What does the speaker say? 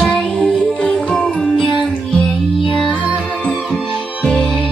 美的姑娘鸳鸯。